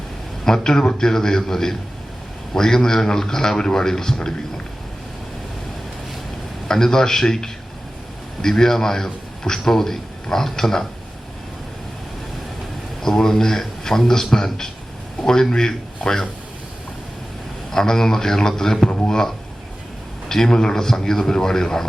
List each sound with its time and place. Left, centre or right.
0.4 s a man's voice: centre
6.7 s a man's voice: centre
13.0 s a man's voice: centre
17.7 s a man's voice: centre
18.9 s speech: left
20.2 s a man's voice: centre